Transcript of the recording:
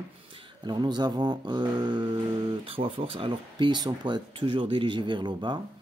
Alors nous avons trois forces. Alors P, son poids est toujours dirigé vers le bas.